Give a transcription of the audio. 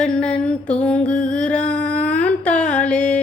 Kannan தூங்குகிறான் தாளே.